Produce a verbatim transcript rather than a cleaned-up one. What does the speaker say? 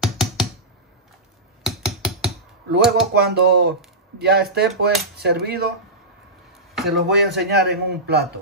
Luego, cuando ya esté pues servido, se los voy a enseñar en un plato.